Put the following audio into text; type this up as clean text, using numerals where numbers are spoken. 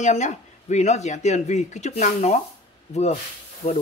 Anh em nhé, vì nó rẻ tiền, vì cái chức năng nó vừa.